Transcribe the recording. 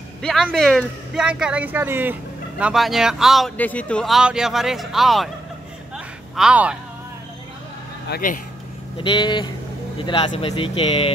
Diambil, diangkat lagi sekali. Nampaknya out di situ. Out dia Faris, out. Out. Okey. Jadi itulah sedikit.